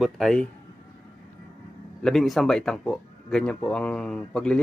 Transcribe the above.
Ay 11 baitang po. Ganyan po ang paglilibot.